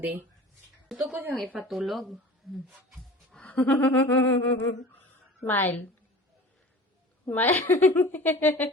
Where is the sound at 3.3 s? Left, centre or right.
Centre.